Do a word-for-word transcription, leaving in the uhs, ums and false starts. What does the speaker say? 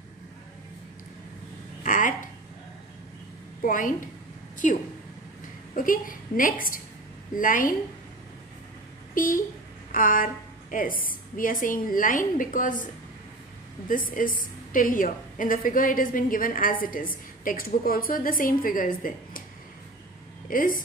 At point Q. Okay, next line P R S. We are saying line because this is till here. In the figure it has been given as it is. Textbook also the same figure is there. Is